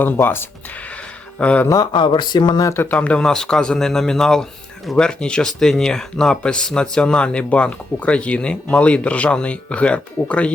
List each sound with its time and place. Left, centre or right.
0.0 s speech: left
1.4 s speech: centre
1.8 s speech: left
2.9 s speech: centre